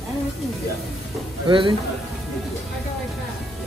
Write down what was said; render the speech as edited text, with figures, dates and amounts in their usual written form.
Really?